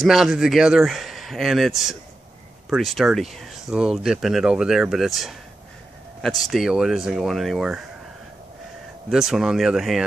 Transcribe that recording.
It's mounted together and it's pretty sturdy. There's a little dip in it over there, but that's steel. It isn't going anywhere. This one, on the other hand,